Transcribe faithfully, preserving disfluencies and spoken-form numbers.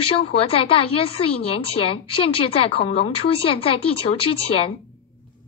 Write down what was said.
生活在大约四亿年前，甚至在恐龙出现在地球之前。